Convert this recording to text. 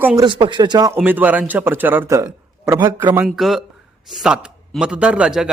काँग्रेस पक्षाच्या उमेदवारांच्या प्रचारार्थ प्रभाग क्रमांक 7 मतदार राजा.